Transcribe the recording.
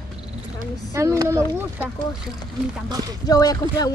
A mí no me gusta. A mí tampoco. Yo voy a comprar.